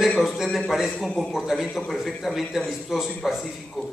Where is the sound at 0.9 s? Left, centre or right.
Centre.